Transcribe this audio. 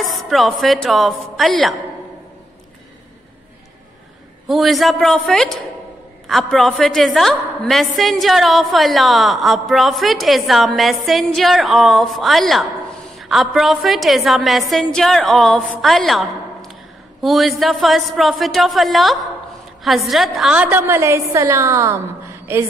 Prophet of Allah. Who is a prophet? A prophet is a messenger of Allah. A prophet is a messenger of Allah. A prophet is a messenger of Allah. Who is the first prophet of Allah? Hazrat Adam alayhi salam is.